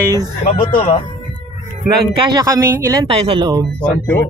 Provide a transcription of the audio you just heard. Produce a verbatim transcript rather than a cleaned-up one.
Mabuto ba? Nagkasya kaming ilan tayo sa loob? One, two,